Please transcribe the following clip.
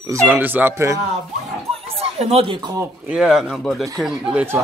This one is happy. Ah, boy, you said they no dey come. Yeah, no, but they came later.